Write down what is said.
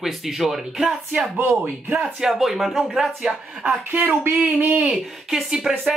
Questi giorni. Grazie a voi, ma non grazie a Cherubini che si presenta.